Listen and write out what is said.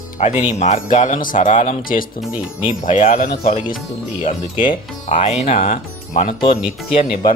అది నీ మార్గాలను సరళం చేస్తుంది, నీ భయాలను తొలగిస్తుంది. అందుకే ఆయన మనతో నిత్య నిబంధన.